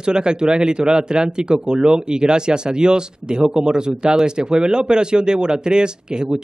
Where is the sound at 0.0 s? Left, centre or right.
Right.